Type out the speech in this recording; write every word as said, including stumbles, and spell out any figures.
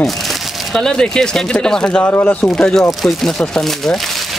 Colour देखिए इसके कितने कम से कम सुंदर। हजार वाला सूट है जो आपको इतना सस्ता मिल रहा है।